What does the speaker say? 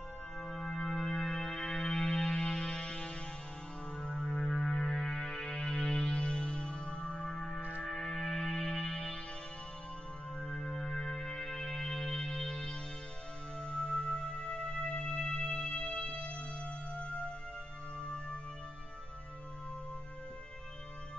(no speech)